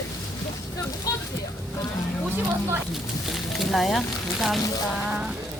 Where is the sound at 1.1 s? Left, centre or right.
Left.